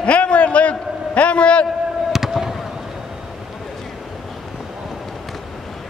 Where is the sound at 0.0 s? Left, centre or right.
Left.